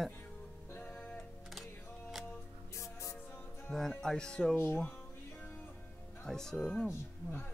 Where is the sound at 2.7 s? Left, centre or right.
Left.